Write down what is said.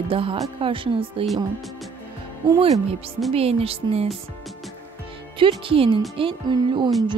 Daha karşınızdayım. Umarım hepsini beğenirsiniz. Türkiye'nin en ünlü oyuncu.